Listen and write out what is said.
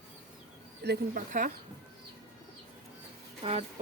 দেখুন পাখা। আর।